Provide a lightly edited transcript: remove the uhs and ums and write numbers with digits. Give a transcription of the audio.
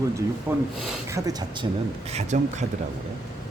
이제 6번 카드 자체는 가정 카드라고 그래요.